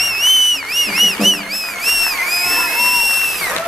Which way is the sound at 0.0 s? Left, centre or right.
Centre.